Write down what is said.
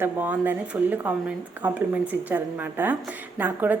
బాగుందని full compliments ఇచ్చారనమాట. నాకు కూడా.